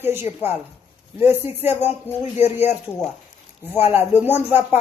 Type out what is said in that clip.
Que je parle. Le succès va courir derrière toi. Voilà, le monde va pas.